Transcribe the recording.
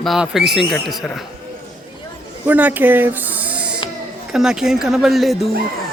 బాగా ఫినిషింగ్ కట్టేశారు. గుణా కేవ్స్ కానీ నాకేం కనబడలేదు.